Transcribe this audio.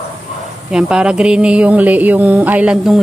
Yan, para greeny yung island ng